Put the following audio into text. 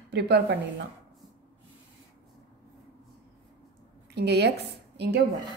Prepare பண்ணிடலாம். இங்கே X, இங்கே ஒய்.